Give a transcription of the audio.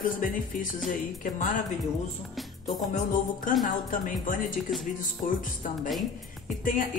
Os benefícios aí, que é maravilhoso. Tô com o meu novo canal também, Vânia Dicas Vídeos Curtos também. E tem.